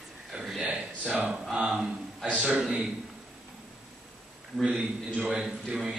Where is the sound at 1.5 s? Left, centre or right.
Centre.